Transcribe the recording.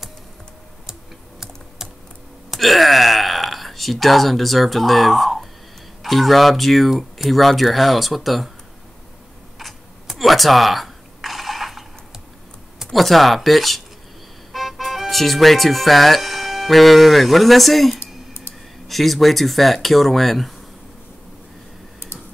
Ugh. She doesn't deserve to live. He robbed you. He robbed your house. What the? What's up? What's up, bitch? She's way too fat. Wait, wait, wait, wait. What did that say? She's way too fat. Kill to win.